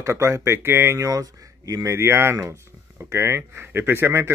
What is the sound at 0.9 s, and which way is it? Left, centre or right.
Speech, right.